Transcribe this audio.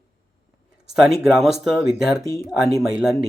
स्थानिक ग्रामस्थ, विद्यार्थी आणि महिलांनी.